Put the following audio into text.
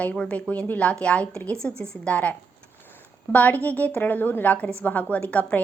ಕೈಗೊಳ್ಳಬೇಕು ಎಂದು ಇಲಾಖೆ ಆಯುಕ್ತರಿಗೆ ಸೂಚಿಸಿದ್ದಾರೆ. ಬಾಡಿಗೆಗೆ ತೆರಳಲು ನಿರಾಕರಿಸುವ ಹಾಗೂ ಅಧಿಕ.